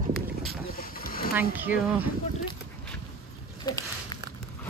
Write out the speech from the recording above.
Thank you.